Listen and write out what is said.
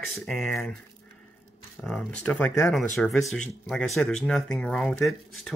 And stuff like that on the surface. There's, like I said, there's nothing wrong with it. It's